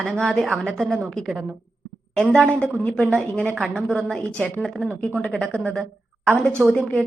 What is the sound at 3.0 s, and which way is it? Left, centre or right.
A woman's voice, centre.